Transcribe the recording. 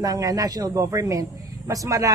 Ng national government, mas marami.